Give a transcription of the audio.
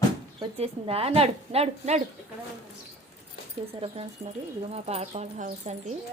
వచ్చేసిందా? నడు నడు నడు. చూసారా ఫ్రెండ్స్, మరి ఇదిగో మా పాప హౌస్ అండి.